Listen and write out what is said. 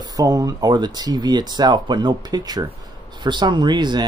Phone or the TV itself, but no picture. For some reason,